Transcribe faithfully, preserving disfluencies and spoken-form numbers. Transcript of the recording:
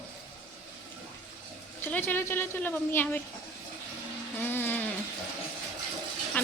ચલો ચલો ચલો ચલો, મમ્મી આવે. હમ.